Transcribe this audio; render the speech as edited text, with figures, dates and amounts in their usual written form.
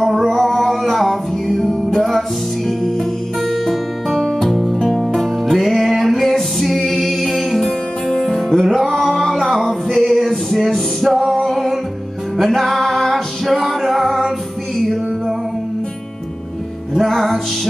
All of you to see. Let me see that all of this is stone, and I shouldn't feel alone, and I shouldn't.